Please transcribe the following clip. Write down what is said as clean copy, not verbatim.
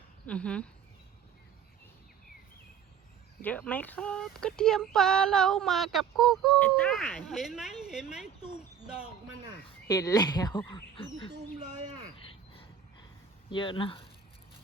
อือฮึ เยอะไหมครับ กระเทียมปลาเรามากับคู่ ไอ้ต้าเห็นไหมเห็นไหมตุ้มดอกมันอ่ะ เห็นแล้ว ตุ้มๆเลยอ่ะ เยอะเนอะ